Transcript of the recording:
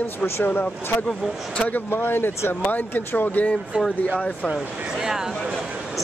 We're showing off Tug of Mind. It's a mind control game for the iPhone. Yeah.